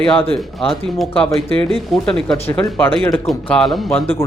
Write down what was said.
கிடையாது. அதிமுகவை தேடி கூட்டணி கட்சிகள் படையெடுக்கும் காலம் வந்து.